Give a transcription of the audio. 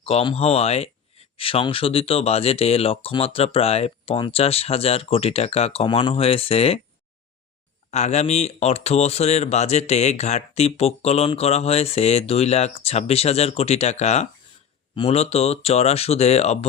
কম হওয়ায় সংশোধিত বাজেটে লক্ষ্যমাত্রা প্রায় 50,000 কোটি টাকা কমানো হয়েছে। আগামী অর্থবছরের বাজেটে ঘাটতি প্রাক্কলন করা হয়েছে 2,26,000 কোটি টাকা। মূলত চড়া সুদে।